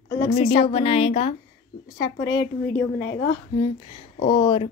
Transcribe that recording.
अलग से वीडियो बनाएगा, सेपरेट वीडियो बनाएगा। और।